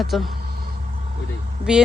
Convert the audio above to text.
তো। বিয়ে।